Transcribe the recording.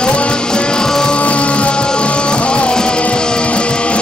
(no speech)